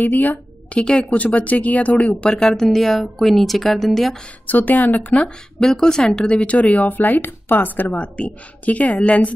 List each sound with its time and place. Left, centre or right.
0.0 s speech: left
2.3 s speech: centre
4.5 s speech: left
5.6 s speech: centre
6.3 s speech: left